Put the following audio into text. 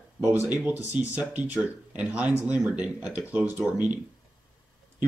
But was able to see Sepp Dietrich and Heinz Lammerding at the closed-door meeting. He